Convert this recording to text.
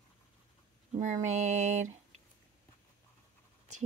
Mermaid.